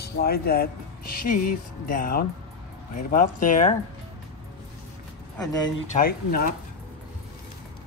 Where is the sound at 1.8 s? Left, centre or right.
Left.